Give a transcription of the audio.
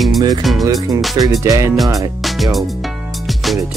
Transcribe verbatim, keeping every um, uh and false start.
Murking, lurking through the day and night. Yo, through the